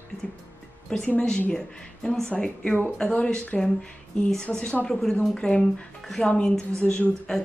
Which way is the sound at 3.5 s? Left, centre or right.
Centre.